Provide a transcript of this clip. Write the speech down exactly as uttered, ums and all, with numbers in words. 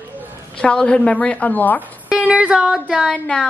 Childhood memory unlocked. Dinner's all done now.